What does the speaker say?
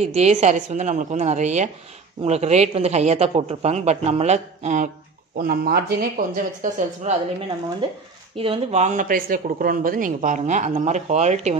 இதே சாரீஸ் வந்து நம்மளுக்கு வந்து நிறைய உங்களுக்கு ரேட் வந்து ஹையாக தான் போட்டிருப்பாங்க. பட் நம்ம மார்ஜினே கொஞ்சம் வச்சு தான் சேல்ஸ் பண்ணுறோம். அதுலேயுமே நம்ம வந்து இது வந்து வாங்கின ப்ரைஸில் கொடுக்குறோம் போது நீங்கள் பாருங்கள், அந்த மாதிரி குவாலிட்டி.